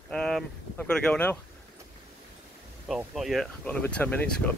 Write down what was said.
I've got to go now. Well, not yet. I've got another 10 minutes. I've got to